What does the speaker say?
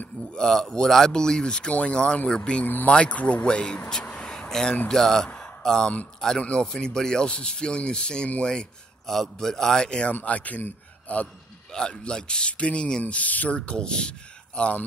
What I believe is going on, we're being microwaved. And I don't know if anybody else is feeling the same way, but I am. I can, like spinning in circles.